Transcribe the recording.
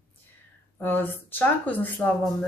V članku z naslovom.